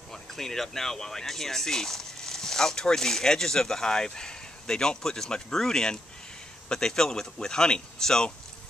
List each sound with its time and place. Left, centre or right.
0.1 s speech: centre